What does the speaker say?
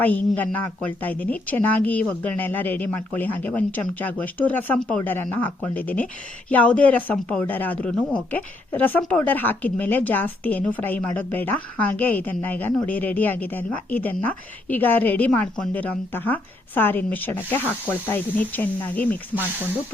ಇಂಗನ್ನು ಹಾಕ್ಕೊಳ್ತಾ ಇದ್ದೀನಿ. ಚೆನ್ನಾಗಿ ಒಗ್ಗರಣೆ ಎಲ್ಲ ರೆಡಿ ಮಾಡ್ಕೊಳ್ಳಿ. ಹಾಗೆ ಒಂದು ಚಮಚ ಆಗುವಷ್ಟು ರಸಂ ಪೌಡರನ್ನು ಹಾಕ್ಕೊಂಡಿದ್ದೀನಿ. ಯಾವುದೇ ರಸಂ ಪೌಡರ್ ಆದ್ರೂ ಓಕೆ. ರಸಂ ಪೌಡರ್ ಹಾಕಿದ ಮೇಲೆ ಜಾಸ್ತಿ ಏನು ಫ್ರೈ ಮಾಡೋದು ಬೇಡ. ಹಾಗೆ ಇದನ್ನು ಈಗ ನೋಡಿ ರೆಡಿ ಆಗಿದೆ ಅಲ್ವಾ. ಇದನ್ನು ಈಗ ರೆಡಿ ಮಾಡ್ಕೊಂಡಿರೋಂತಹ ಸಾರಿನ ಮಿಶ್ರಣಕ್ಕೆ ಹಾಕ್ಕೊಳ್ತಾ ಇದ್ದೀನಿ. ಚೆನ್ನಾಗಿ ಮಿಕ್ಸ್ ಮಾಡಿಕೊಂಡು.